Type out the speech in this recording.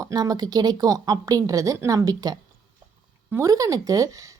நமக்கு கிடைக்கும் அப்படின்றது நம்பிக்கை. முருகனுக்கு.